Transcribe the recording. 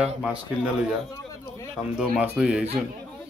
মাছ কিনা লইয়া, কান্দো মাছ লইয়া আইছইন।